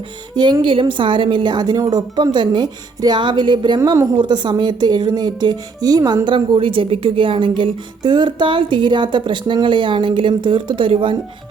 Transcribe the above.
എങ്കിലും സാരമില്ല, അതിനോടൊപ്പം തന്നെ രാവിലെ ബ്രഹ്മമുഹൂർത്ത സമയത്ത് എഴുന്നേറ്റ് ഈ മന്ത്രം കൂടി ജപിക്കുകയാണെങ്കിൽ തീർത്താൽ തീരാത്ത പ്രശ്നങ്ങളെയാണെങ്കിലും തീർത്തു തരുവാൻ.